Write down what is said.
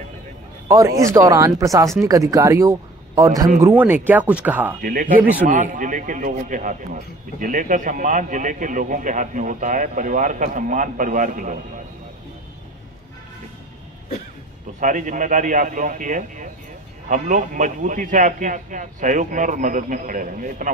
और इस दौरान प्रशासनिक अधिकारियों और धर्मगुरुओं ने क्या कुछ कहा, ये भी सुनिए। जिले के लोगों के हाथ में होता है, जिले का सम्मान जिले के लोगों के हाथ में होता है, परिवार का सम्मान परिवार के लोगों के हाथ में। तो सारी जिम्मेदारी आप लोगों की है। हम लोग मजबूती से आपकी सहयोग में और मदद में खड़े रहेंगे, इतना।